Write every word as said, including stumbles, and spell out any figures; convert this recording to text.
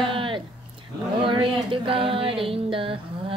Glory to God in the.